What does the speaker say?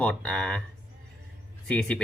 หมด